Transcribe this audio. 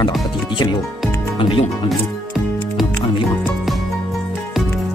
按打，它的确没有，按了没用啊，按了没用，按了没用啊。